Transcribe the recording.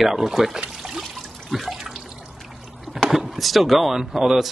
Get out real quick. It's still going, although it's